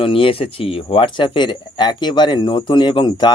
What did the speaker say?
নিয়ে এসেছি হোয়াটসঅ্যাপের একেবারে নতুন এবং।